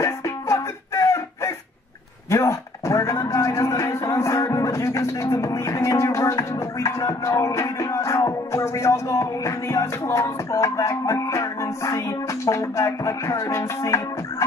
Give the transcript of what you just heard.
Fucking damn pigs. Yeah, we're gonna die, destination uncertain, but you can stick to believing in your version. But we do not know, we do not know where we all go when the eyes close. Pull back the curtain, see. Pull back the curtain, see.